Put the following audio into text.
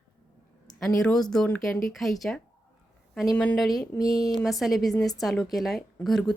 आणि रोज 2 कँडी खायच्या. आणि मंडळी, मी मसाले बिझनेस चालू केला आहे घरगुती.